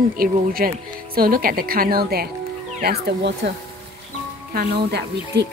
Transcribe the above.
Erosion. So look at the canal there. That's the water canal that we dig.